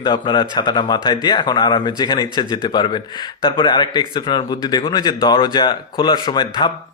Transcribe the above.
আপনারা ছাতাটা মাথায় দিয়ে এখন আরামে যেখানে ইচ্ছা যেতে পারবেন। তারপরে আরেকটা এক্সেপশনাল বুদ্ধি দেখুন, ওই যে দরজা খোলার সময় ধাপ।